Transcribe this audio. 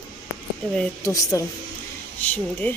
Evet dostlarım. Şimdi.